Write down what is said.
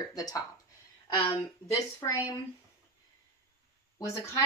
The top. This frame was a kind